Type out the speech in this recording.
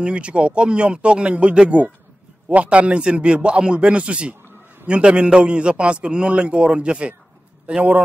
Ñu ngi ci kaw comme ñoom toog nañ ba déggoo, waxtaan nañ seen biir ba amul benn souci. Ñun tamit ndaw ñi, je pense que noonu lañ ko waroon jëfee, dañoo waroon.